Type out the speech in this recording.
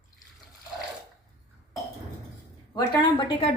વટાણા, બટેકા.